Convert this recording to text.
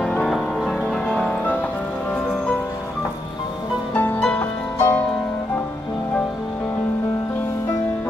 (no speech)